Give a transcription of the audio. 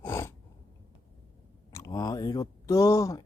와, 이것도.